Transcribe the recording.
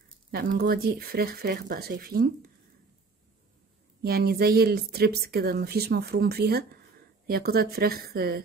لا من جوه دي فراخ فراخ بقى، شايفين؟ يعني زي ال strips كده، مفيش مفروم فيها، هي قطعة فراخ.